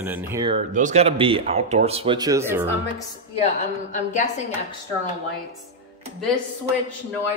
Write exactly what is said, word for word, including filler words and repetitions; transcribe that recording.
And in here, those gotta be outdoor switches or? It's, I'm ex yeah, I'm, I'm guessing external lights. This switch, no